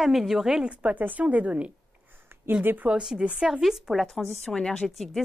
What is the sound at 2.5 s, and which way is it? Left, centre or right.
Speech, right.